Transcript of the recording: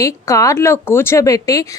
కార్లో కూర్చోబెట్టి.